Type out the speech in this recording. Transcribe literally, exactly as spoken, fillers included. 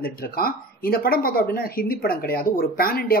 வந்துட்டு இருக்கான். இந்த படம் பார்த்தோம் அப்படின்னா ஹிந்தி படம் கிடையாது, ஒரு பேன் இண்டியா.